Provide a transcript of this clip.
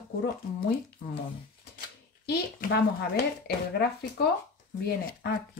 Oscuro muy mono. Y vamos a ver el gráfico, viene aquí.